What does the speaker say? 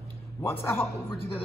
Once I hop over to the other